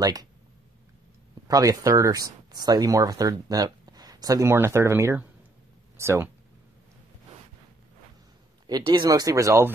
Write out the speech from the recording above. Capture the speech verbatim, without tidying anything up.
Like, probably a third or slightly more of a third, uh, slightly more than a third of a meter. So, it is mostly resolved.